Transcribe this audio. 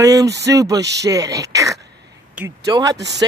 I am super Sonic. You don't have to say.